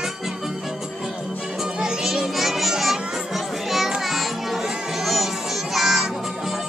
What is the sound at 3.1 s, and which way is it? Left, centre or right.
Children playing, centre.